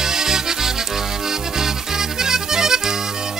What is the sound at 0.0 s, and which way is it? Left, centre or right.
Music, centre.